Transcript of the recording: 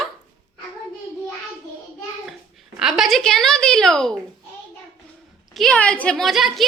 আব্বাজি কেন দিল? কি হয়েছে? মজা কি?